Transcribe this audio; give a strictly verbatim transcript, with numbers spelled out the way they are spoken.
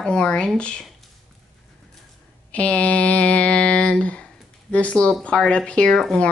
Orange. And this little part up here, orange.